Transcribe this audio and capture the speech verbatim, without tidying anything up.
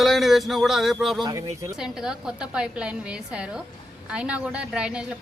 Line వేసినా కూడా అదే ప్రాబ్లం. రీసెంట్గా కొత్త పైప్ లైన్ వేశారు, అయినా కూడా డ్రైనేజ్ల.